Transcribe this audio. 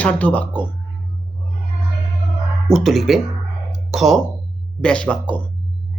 ব্যাসার্ধ বাক্য। উত্তর লিখবে খ, ব্যাসবাক্য।